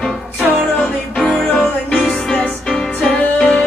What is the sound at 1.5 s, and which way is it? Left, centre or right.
Music, left.